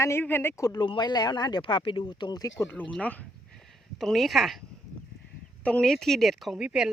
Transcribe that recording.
อันนี้พี่เพนได้ขุดหลุมไว้แล้วนะ เดี๋ยวพาไปดูตรงที่ขุดหลุมเนาะ ตรงนี้ค่ะ ตรงนี้ทีเด็ดของพี่เพน